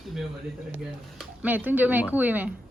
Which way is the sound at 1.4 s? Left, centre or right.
Centre.